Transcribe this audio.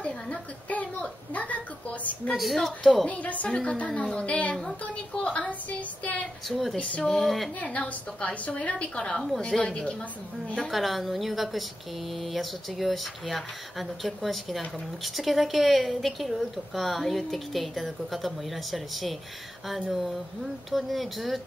ではなくて、もう長くこうしっかりと、ね、いらっしゃる方なので、本当にこう安心して衣装、ね、直しとか衣装選びからお願いできますもんね。だから入学式や卒業式や結婚式なんかも着付けだけできるとか言ってきていただく方もいらっしゃるし、本当ね、ずっ